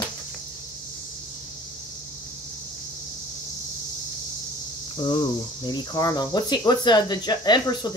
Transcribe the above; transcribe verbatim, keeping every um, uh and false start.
Oh, maybe karma. What's the, what's uh, the Empress with